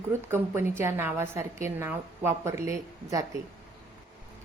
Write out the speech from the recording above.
कंपनीच्या नावासारखे नाव वापरले जाते.